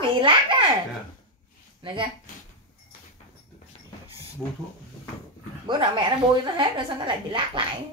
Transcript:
Bị lác á. Này ra. Bôi thuốc. Bữa nào mẹ nó bôi nó hết rồi xong nó lại bị lác lại.